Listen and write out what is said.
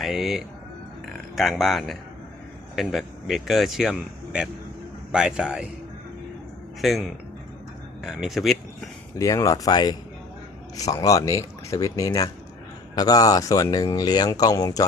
กลางบ้านนะ เป็นแบบเบรกเกอร์เชื่อมแบต ปลายสาย ซึ่ง มีสวิตช์เลี้ยงหลอดไฟ 2 หลอดนี้สวิตช์นี้นะ แล้วก็ส่วนหนึ่งเลี้ยงกล้องวงจร